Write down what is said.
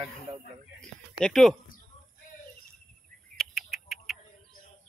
একটু।